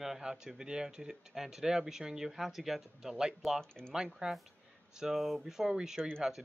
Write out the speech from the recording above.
Another how-to video, and today I'll be showing you how to get the Lightblock in Minecraft. So before we show you how to